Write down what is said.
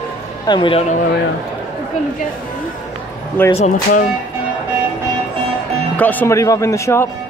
And we don't know where we are. We're gonna get them. Leah's on the phone. We've got somebody robbing the shop.